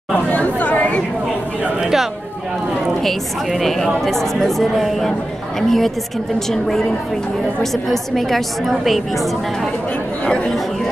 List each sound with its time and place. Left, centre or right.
0.3 s chatter: left
3.0 s a woman's voice: centre
7.7 s a woman's voice: centre
10.2 s speech: left